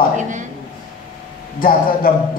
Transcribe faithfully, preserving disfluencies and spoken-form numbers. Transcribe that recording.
Amen. That uh, the